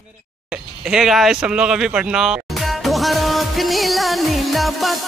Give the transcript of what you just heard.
Hey guys, हम लोग अभी पटना। तोहर आँख नीला नीला।